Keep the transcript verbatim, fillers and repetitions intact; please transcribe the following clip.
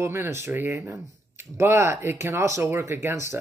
Ministry. Amen. But it can also work against us.